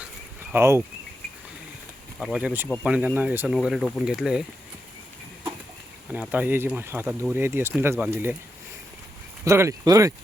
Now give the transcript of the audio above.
हो, परवाच्या दिवशी पप्पाने त्यांना व्यसन वगैरे टोपून घेतले आणि आता हे जी माझ्या हातात दोरी आहे ती यसनीलाच बांधलेली आहे. उतर खाली, उतर खाली.